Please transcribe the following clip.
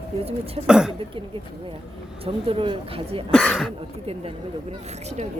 요즘에 최고로 느끼는 게 그거야. 정도를 가지 않으면 어떻게 된다는 걸 요번에 확실하게.